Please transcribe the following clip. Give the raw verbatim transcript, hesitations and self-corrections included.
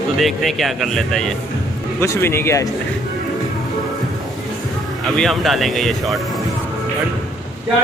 तो देखते हैं क्या कर लेता है ये। कुछ भी नहीं किया इसने। अभी हम डालेंगे ये शॉट।